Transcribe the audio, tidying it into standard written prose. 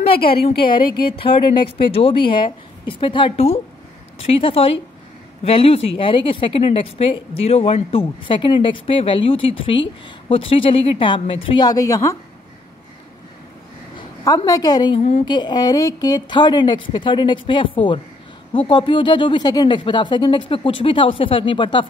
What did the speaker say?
मैं कह रही हूँ कि एरे के थर्ड इंडेक्स पे जो भी है, इस पे था 2 3 था, सॉरी वैल्यू थी एरे के सेकंड इंडेक्स पे 0 1 2, सेकंड इंडेक्स पे वैल्यू थी 3, वो 3 चली गई टैम्प में, 3 आ गई यहाँ। अब मैं कह रही हूँ कि एरे के थर्ड इंडेक्स पे है 4, वो कॉपी हो जाए जो भी सेकंड इंडेक्स पे था। सेकंड इंडेक्स पे कुछ भी था उससे फर्क नहीं पड़ता।